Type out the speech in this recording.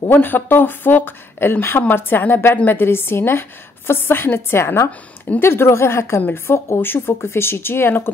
ونحطوه فوق المحمر تاعنا بعد ما دريسيناه في الصحن تاعنا. ندردرو غير هكا من الفوق وشوفوا كيفاش يجي. أنا كنت.